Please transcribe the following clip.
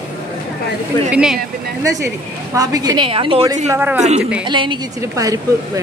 പിന്നെ എന്നാ ശരി പാപ്പിക്ക് പിന്നെ ആ കോളിഫ്ലവർ വാങ്ങിച്ചിട്ടേ. അല്ല, എനിക്ക് ഇച്ചിരി പരിപ്പ്.